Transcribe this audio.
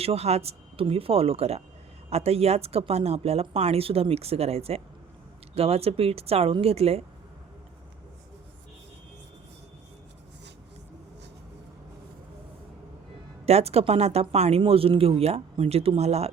हाच तुम्ही फॉलो करा. आता याच कपानं आपल्याला पाणीसुद्धा मिक्स करायचं आहे. गव्हाचं पीठ चाळून घेतलं आहे. त्याच कपानं आता पाणी मोजून घेऊया, म्हणजे तुम्हाला.